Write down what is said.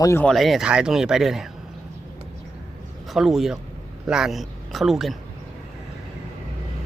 ของยี่ห้ออะไรเนี่ยถ่ายตรงนี้ไปเด้อเนี่ย เขารู้อยู่หรอกร้านเขารู้กัน